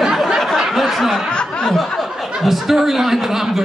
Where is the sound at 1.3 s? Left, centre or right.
Left.